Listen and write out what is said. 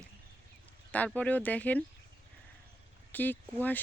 তারপরেও দেখেন কি কুয়াশা।